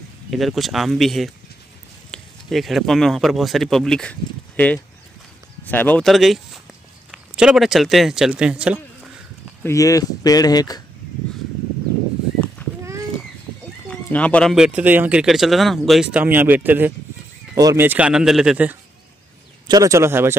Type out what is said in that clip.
इधर कुछ आम भी है। एक हेडपम्प में वहाँ पर बहुत सारी पब्लिक है। साहिबा उतर गई। चलो बेटा चलते हैं, चलते हैं, चलो। ये पेड़ है एक, यहाँ पर हम बैठते थे, यहाँ क्रिकेट चलता था ना गाइस, तो हम यहाँ बैठते थे और मैच का आनंद लेते थे। चलो चलो साहिबा चलो।